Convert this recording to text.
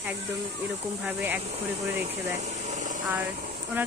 একদম এরকমভাবে এক ঘরে করে রেখে দেয়। আর ওনার।